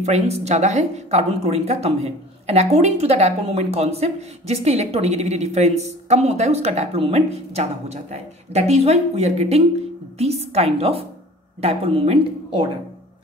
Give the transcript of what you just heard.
Difference ज़्यादा है, carbon chlorine का कम है। And according to the dipole moment concept, जिसके इलेक्ट्रोनेगेटिविटी डिफरेंस कम होता है उसका डायपोल मोमेंट ज़्यादा हो जाता है। That is why we are getting this kind of dipole moment order.